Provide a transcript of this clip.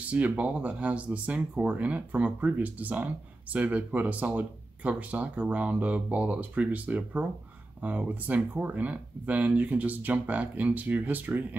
See a ball that has the same core in it from a previous design, say they put a solid coverstock around a ball that was previously a pearl with the same core in it, then you can just jump back into history